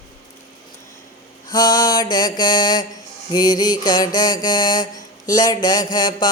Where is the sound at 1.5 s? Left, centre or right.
Centre.